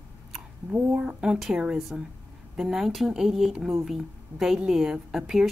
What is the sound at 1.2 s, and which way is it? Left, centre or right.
Speech, centre.